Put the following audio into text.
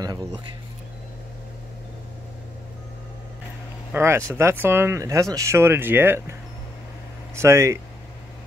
And have a look. Alright, so that's on. It hasn't shorted yet. So